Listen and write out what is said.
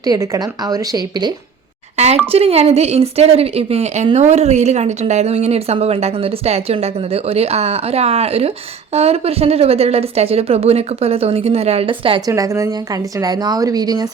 എടുക്കണം ആ ഒരു ഷേപ്പിൽ. ആക്ച്വലി ഞാനിത് ഇൻസ്റ്റയിലൊരു എന്നോ ഒരു റീല് കണ്ടിട്ടുണ്ടായിരുന്നു, ഇങ്ങനെ ഒരു സംഭവം ഉണ്ടാക്കുന്നത്, ഒരു സ്റ്റാച്ചു ഉണ്ടാക്കുന്നത്, ഒരു പുരുഷന്റെ രൂപത്തിലുള്ള ഒരു സ്റ്റാച്ചു, ഒരു പ്രഭുവിനൊക്കെ പോലെ തോന്നിക്കുന്ന ഒരാളുടെ സ്റ്റാച്ചു ഉണ്ടാക്കുന്നത് ഞാൻ കണ്ടിട്ടുണ്ടായിരുന്നു. ആ ഒരു വീഡിയോ ഞാൻ